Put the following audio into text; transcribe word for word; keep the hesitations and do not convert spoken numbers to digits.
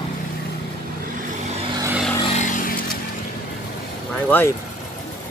Máy quá im.